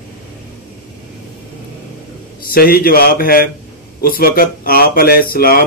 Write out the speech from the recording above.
सही जवाब है, उस वक़्त आप अलैहिस्सलाम।